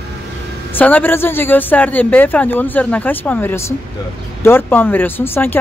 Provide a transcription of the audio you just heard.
Sana biraz önce gösterdiğim beyefendi 10 üzerinden kaç puan veriyorsun? 4. 4 puan veriyorsun. Sen